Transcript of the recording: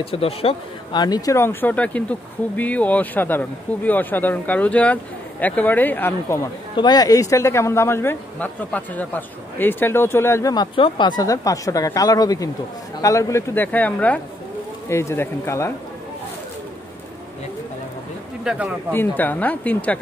দর্শক। আর নিচের অংশটা কিন্তু খুবই অসাধারণ, খুবই অসাধারণ কারুকাজ, একেবারেই আনকমন। তো ভাইয়া এই স্টাইলটা কেমন দাম আসবে? মাত্র 5500। এই স্টাইলটাও চলে আসবে মাত্র 5500 টাকা। কালার হবে কিন্তু, কালারগুলো একটু দেখাই আমরা। এই যে দেখেন কালার, তিনটা কালার, তিনটা না তিনটা।